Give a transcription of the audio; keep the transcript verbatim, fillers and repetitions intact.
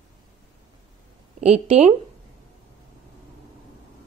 eighteen.